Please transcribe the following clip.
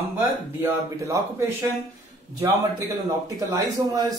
Number, d orbital occupation, geometrical and optical isomers.